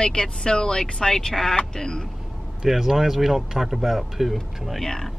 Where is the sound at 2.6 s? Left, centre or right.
Centre.